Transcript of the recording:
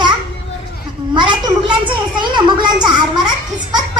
मराठी मुघलांचे हे सैन्य मुघलांच्या आरमारात खिचपत.